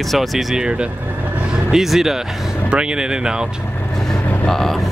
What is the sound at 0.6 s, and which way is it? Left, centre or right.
Speech, centre.